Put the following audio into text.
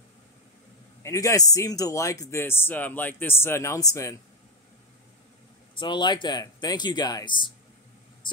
And you guys seem to like this announcement. So I like that. Thank you guys.